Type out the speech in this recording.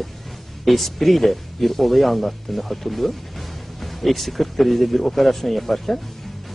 Espriyle bir olayı anlattığını hatırlıyorum. -40 derecede bir operasyon yaparken.